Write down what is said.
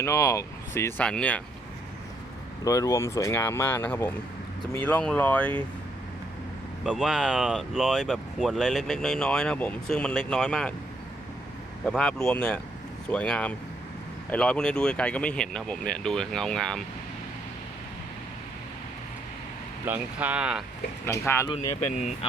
นอกสีสันเนี่ย โดยรวมสวยงามมากนะครับผม จะมีร่องรอย แบบว่ารอยแบบข่วนอะไรเล็ก ๆ น้อยๆนะครับผม ซึ่งมันเล็กน้อยมาก แต่ภาพรวมเนี่ย สวยงาม ไอ้รอยพวกนี้ดูไกลๆก็ไม่เห็นนะครับผมเนี่ยดูเงางาม หลังคารุ่นนี้เป็น